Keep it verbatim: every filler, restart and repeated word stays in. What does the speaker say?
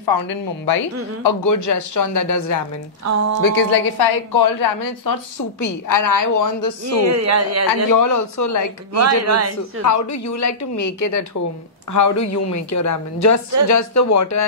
Found in Mumbai a good restaurant that does ramen. Oh. Because like if I call ramen, it's not soupy, and I want the soup. Yeah, yeah, yeah, yeah. And y'all also like eat it with Right, right, soup. soup. How do you like to make it at home? How do you make your ramen? Just just the water.